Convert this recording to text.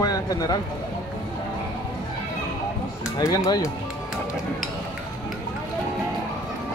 En general. Ahí viendo ellos.